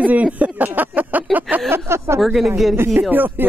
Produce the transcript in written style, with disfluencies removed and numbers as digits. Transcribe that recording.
We're going to get healed.